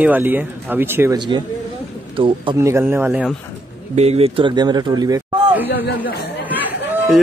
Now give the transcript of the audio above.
वाली है, अभी 6 बज गए, तो अब निकलने वाले हैं हम। बैग वैग तो रख दिया मेरा ट्रॉली बैग।